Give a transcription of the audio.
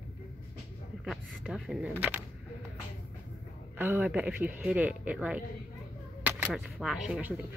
They've got stuff in them. Oh, I bet if you hit it, it like starts flashing or something.